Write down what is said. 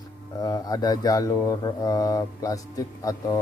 Ada jalur plastik atau